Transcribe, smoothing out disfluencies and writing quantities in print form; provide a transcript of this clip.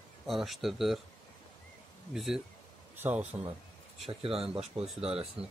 Araşdırdıq. Bizi sağ olsunlar Şəki rayon Baş Polis İdarəsinin.